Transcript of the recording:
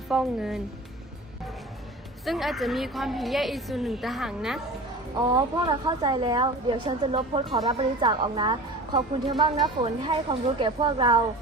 ฟอกเงิน ซึ่งอาจจะมีความผิดแยกอีกส่วนหนึ่งต่างหากนะ อ๋อ พวกเราเข้าใจแล้ว เดี๋ยวฉันจะลบโพสต์ขอรับบริจาคออกนะ ขอบคุณเธอมากนะฝนที่ให้ความรู้แก่พวกเรา